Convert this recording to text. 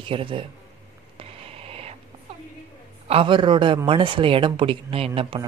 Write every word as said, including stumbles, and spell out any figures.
அவரோட மனசில் இடம் பிடிக்கணும்னா என்ன பண்ணணும்?